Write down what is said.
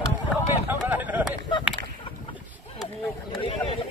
ไม่ทำอะไรเลย